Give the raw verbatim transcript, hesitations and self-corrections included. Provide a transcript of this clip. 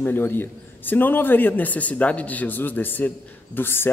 Melhoria. Senão não haveria necessidade de Jesus descer do céu.